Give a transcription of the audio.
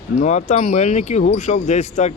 Ну а там Мельник і Гуршал десь так.